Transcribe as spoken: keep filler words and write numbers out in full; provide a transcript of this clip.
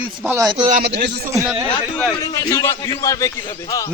ভালো হয় তো আমাদের কিছু ছবি না। ভিউ বাড়বে কিভাবে?